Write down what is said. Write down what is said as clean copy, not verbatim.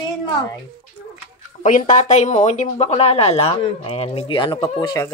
Ay. Ako yung tatay mo, hindi mo ba ako naalala? Ayan, medyo ano pa po siya.